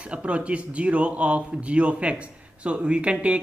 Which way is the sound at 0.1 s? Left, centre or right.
Right.